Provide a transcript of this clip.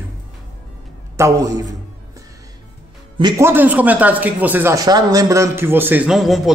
Tá horrível. Me contem nos comentários o que que vocês acharam. Lembrando que vocês não vão poder